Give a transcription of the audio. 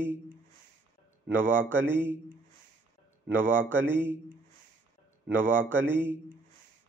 नवाकली, नवाकली, नवाकली।